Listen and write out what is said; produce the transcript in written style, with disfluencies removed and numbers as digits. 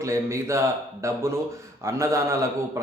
మిగతా డబ్బును అన్నదానాలకు.